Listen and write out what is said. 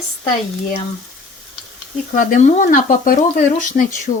Стаємо і кладемо на паперовий рушничок.